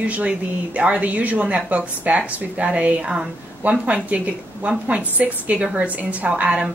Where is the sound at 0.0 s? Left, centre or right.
Centre.